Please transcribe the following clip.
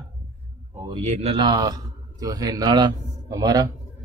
और ये नाला जो है नाला हमारा।